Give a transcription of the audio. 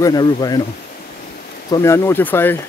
Go in the river, you know. So me I notify.